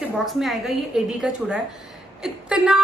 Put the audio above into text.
Box में आएगा। ये एडी का चूड़ा है, इतना।